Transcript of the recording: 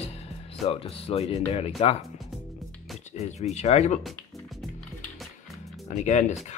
So just slide in there like that, which is rechargeable. And again, this